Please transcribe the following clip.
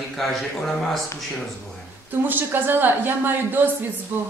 Říká, že ona má zkušenost s Bohem. Тому що казала, я маю досвід з Богом.